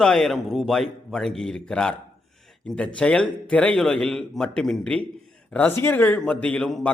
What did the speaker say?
10,000 ரூபாய் வழங்கியிருக்கிறார். இந்த செயல் திரையுலகில் மட்டுமின்றி ரசிகர்கள் மத்தியிலும்.